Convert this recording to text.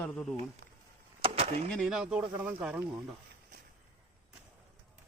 സ്ഥലത്തോട്ട് പോകണം. ഇങ്ങനെ ഇതിനകത്തൂടെ കിടന്നും കറങ്ങും കേട്ടോ.